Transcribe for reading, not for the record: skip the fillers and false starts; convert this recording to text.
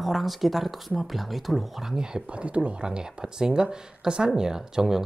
Orang sekitar itu semua bilang, itu loh orangnya hebat, itu loh orangnya hebat. Sehingga kesannya Jung Myung.